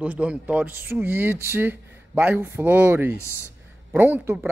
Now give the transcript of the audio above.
Dois dormitórios, suíte, bairro Flores. Pronto para